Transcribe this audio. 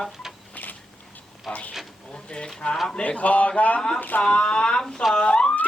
โอเคครับ Record ครับ 3 2